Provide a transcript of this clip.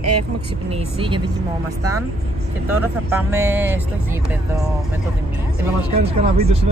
Έχουμε ξυπνήσει γιατί κοιμόμασταν και τώρα θα πάμε στο γήπεδο με τον Δημήτρη. Θα μας κάνεις κανένα βίντεο σε.